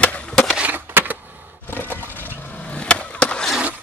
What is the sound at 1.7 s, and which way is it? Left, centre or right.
Roar, left.